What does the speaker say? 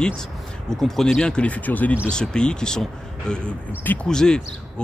Vous comprenez bien que les futures élites de ce pays, qui sont picousées